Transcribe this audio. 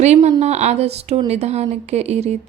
ಕ್ರೀಮನ್ನು ಆದಷ್ಟು ನಿಧಾನಕ್ಕೆ ಈ ರೀತಿ.